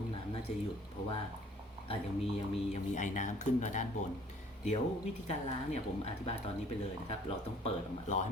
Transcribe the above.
น้ำน่าจะหยุดเพราะว่า ยังมีไอน้ำขึ้นมาด้านบน เดี๋ยววิธีการล้างเนี่ยผมอธิบายตอนนี้ไปเลยนะครับ เราต้องเปิดออกมารอให้